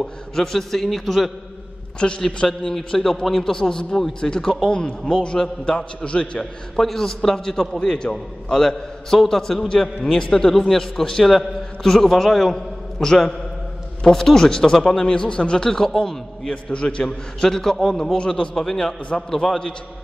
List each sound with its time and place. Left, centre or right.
0.0 s a man's voice: centre
2.0 s a man's voice: left
2.2 s a man's voice: centre
6.8 s a man's voice: centre
10.5 s a man's voice: centre
10.8 s a man's voice: centre
12.5 s a man's voice: centre
16.4 s a man's voice: left
17.9 s a man's voice: centre